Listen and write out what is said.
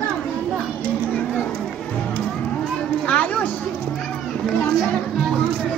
Ayush.